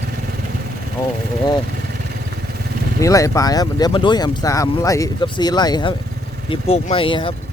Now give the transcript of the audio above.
โอ้โห นี่ไร่ป่ายครับ เดี๋ยวมาดูแหม 3 ไร่กับ 4 ไร่ครับ ตี้ปลูกใหม่ครับ